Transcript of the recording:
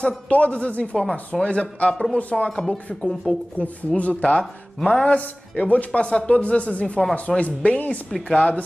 Todas as informações, a promoção acabou que ficou um pouco confusa, tá? Mas eu vou te passar todas essas informações bem explicadas.